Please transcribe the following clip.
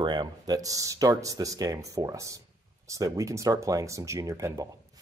That starts this game for us so that we can start playing some Junior Pinball.